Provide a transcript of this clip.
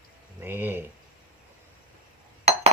Nih.